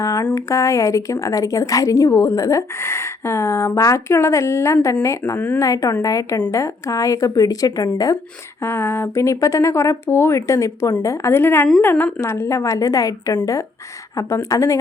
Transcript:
ആൺകായായിരിക്കും, അതായിരിക്കും അത് കരിഞ്ഞു പോകുന്നത്. ബാക്കിയുള്ളതെല്ലാം തന്നെ നന്നായിട്ടുണ്ടായിട്ടുണ്ട്, കായൊക്കെ പിടിച്ചിട്ടുണ്ട്. പിന്നെ ഇപ്പം തന്നെ കുറേ പൂവിട്ട് നിൽപ്പുണ്ട്. അതിൽ രണ്ടെണ്ണം നല്ല വലുതായിട്ടുണ്ട്. അപ്പം അത്.